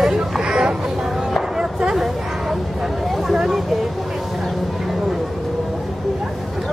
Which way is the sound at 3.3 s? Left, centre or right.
Centre.